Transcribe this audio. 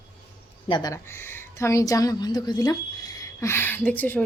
দাদারা। তো আমি জানলা বন্ধ করে দিলাম। দেখছো।